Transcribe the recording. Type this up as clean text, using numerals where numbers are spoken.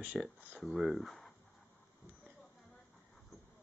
Push it through.